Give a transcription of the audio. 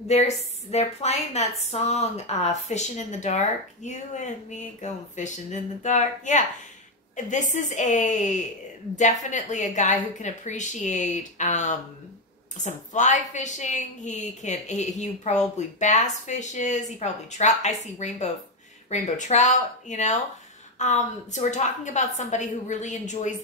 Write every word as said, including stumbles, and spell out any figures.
They're, they're playing that song, uh, Fishing in the Dark. You and me going fishing in the dark. Yeah. This is a definitely a guy who can appreciate um, some fly fishing. He can, he, he probably bass fishes. He probably trout. I see rainbow, rainbow trout, you know? Um, so we're talking about somebody who really enjoys